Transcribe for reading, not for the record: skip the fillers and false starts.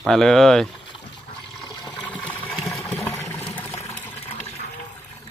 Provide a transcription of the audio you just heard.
ไปเลย